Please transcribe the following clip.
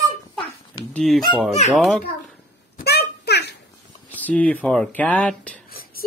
D for dog. C for cat.